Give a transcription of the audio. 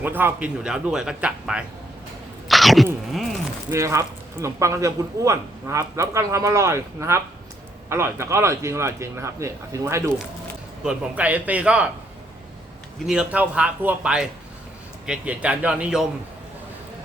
ผมก็ชอบกินอยู่แล้วด้วยก็จัดไป นี่นะครับขนมปังกระเทียมคุณอ้วนนะครับรับประกันความอร่อยนะครับ อร่อยแต่ก็อร่อยจริงอร่อยจริงนะครับเนี่ยเอาทิ้งไว้ให้ดู ส่วนผมไก่เอซีก็ ยินดีรับเท่าพระทั่วไป เกจิอาจารย์ยอดนิยม